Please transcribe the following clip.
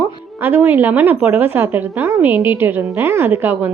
அதுவும் இல்லாமல் நான் புடவை சாத்துறது தான் வேண்டிகிட்டு இருந்தேன். அதுக்காக.